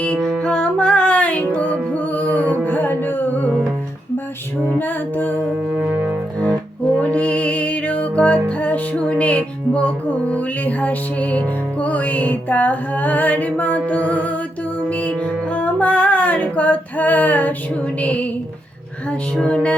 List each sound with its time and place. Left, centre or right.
0.0 s music: centre; by 3.2 s left
4.6 s music: left
5.9 s music: right
7.0 s music: centre
18.0 s a sound: centre
19.4 s music: centre